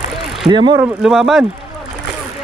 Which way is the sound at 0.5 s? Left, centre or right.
Centre.